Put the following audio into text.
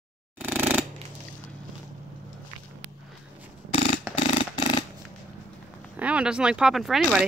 That one doesn't like popping for anybody.